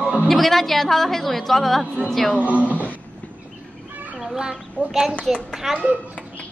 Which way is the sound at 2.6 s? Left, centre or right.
Left.